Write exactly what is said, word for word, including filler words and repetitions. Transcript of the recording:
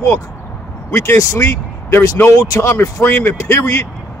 Walker. We can't sleep. There is no time and frame and period.